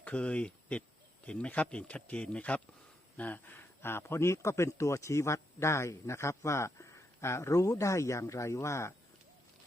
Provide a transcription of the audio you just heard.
เคยเด็ดเห็นไหมครับเห็นชัดเจนไหมครับ นะ เพราะนี้ก็เป็นตัวชี้วัดได้นะครับว่า รู้ได้อย่างไรว่า